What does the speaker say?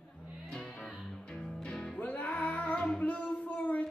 Well, I'm blue for a